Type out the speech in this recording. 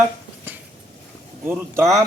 গরুর দাম।